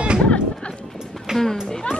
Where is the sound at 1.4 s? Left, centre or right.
Centre.